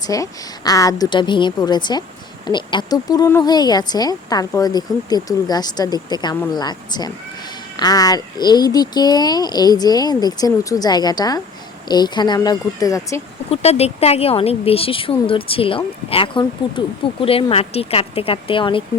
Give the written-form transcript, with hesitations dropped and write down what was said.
আর দুটা ভেঙে পড়েছে, মানে এত পুরনো হয়ে গেছে। তারপরে দেখুন তেঁতুল গাছটা দেখতে কেমন লাগছে। আর এই দিকে এই যে দেখছেন উঁচু জায়গাটা, এইখানে আমরা ঘুরতে যাচ্ছি। পুকুরটা দেখতে আগে অনেক বেশি সুন্দর ছিল, এখন পুকুরের মাটি কাটতে কাটতে অনেক।